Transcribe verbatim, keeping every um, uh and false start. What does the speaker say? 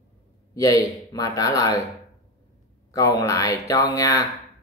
Gì mà trả lời, còn lại cho Nga.